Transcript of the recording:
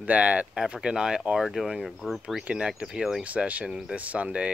that Africa and I are doing a group reconnective healing session this Sunday